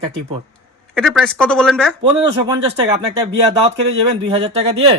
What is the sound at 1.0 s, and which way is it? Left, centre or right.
Speech, centre.